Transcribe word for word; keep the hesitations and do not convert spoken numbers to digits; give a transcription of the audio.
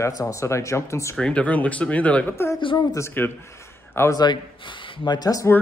All of a sudden I jumped and screamed. Everyone looks at me. They're like, what the heck is wrong with this kid? I was like, my test worked.